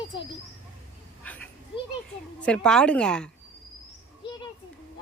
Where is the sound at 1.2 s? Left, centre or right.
Centre.